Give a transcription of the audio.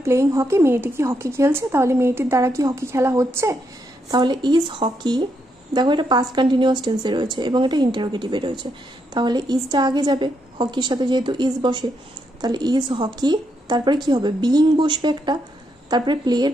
Playing hockey, মেয়েটি কি hockey খেলছে? তাহলে মেয়েটির দ্বারা কি হকি খেলা হচ্ছে? তাহলে is hockey, দেখো এটা পাস্ট কন্টিনিউয়াস টেন্সে রয়েছে এবং এটা ইন্টারোগেটিভে রয়েছে, তাহলে ইজটা আগে যাবে, হকির সাথে যেহেতু ইজ বসে, তাহলে is hockey, তারপরে কি হবে? বিইং বসবে একটা, তারপরে প্লেয়ের।